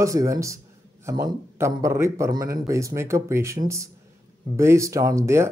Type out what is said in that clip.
Events among temporary permanent pacemaker patients based on their